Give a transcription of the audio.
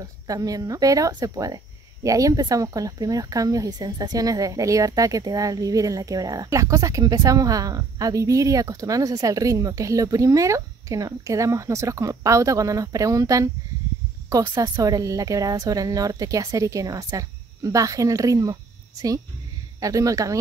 También, ¿no? Pero se puede. Y ahí empezamos con los primeros cambios y sensaciones de libertad que te da el vivir en la quebrada. Las cosas que empezamos a vivir y acostumbrarnos es el ritmo, que es lo primero que damos nosotros como pauta cuando nos preguntan cosas sobre la quebrada, sobre el norte, qué hacer y qué no hacer. Bajen el ritmo, ¿sí? El ritmo del camino.